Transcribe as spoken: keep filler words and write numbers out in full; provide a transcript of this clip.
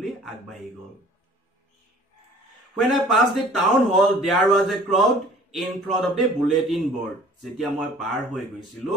আগবাঢ়ি গ'ল। When I passed the town hall, there was a crowd in front of the bulletin board. যেতিয়া মই পাৰ হৈ গৈছিলো।